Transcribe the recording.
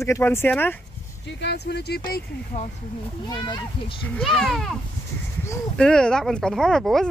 A good one, Sienna. Do you guys want to do baking class with me for home education today? Yeah. Ugh, that one's gone horrible, isn't